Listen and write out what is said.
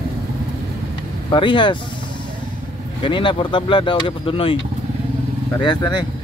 Parihas. Kanina portabla daw gyud dunoy. Parehas na ni.